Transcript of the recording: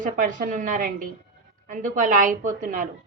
Person ఉన్నారండి, అందుకు వాళ్ళు ఆగిపోతున్నారు.